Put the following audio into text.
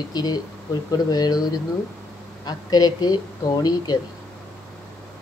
കോഴിക്കോട് വേളൂരിൽ നിന്ന് അക്കരയ്ക്ക് തോണി കയറി.